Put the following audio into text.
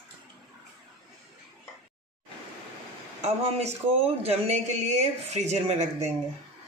अब हम इसको जमने के लिए फ्रीजर में रख देंगे।